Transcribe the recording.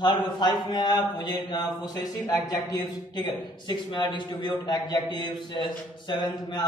Third five में आया possessive adjectives, ठीक है। सिक्स में आया distribute adjectives, seventh में।